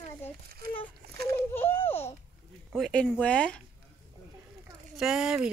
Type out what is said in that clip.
We're in where? Very.